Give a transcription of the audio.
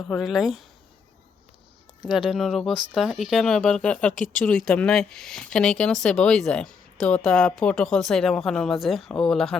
করিলাই গার্ডেনের অবস্থা। এখানে এবার আর কিচ্ছু রইতাম নাই, এখানে এখানে সেবা হয়ে যায়। তো তা ফটো হল চাইলাম ওখানের মাঝে ও ওলাখান।